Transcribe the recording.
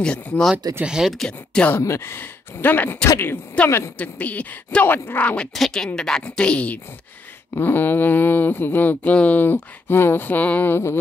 Get smart that your head gets dumb. Dumb as titties, dumb as to see. So what's wrong with taking the vaccines?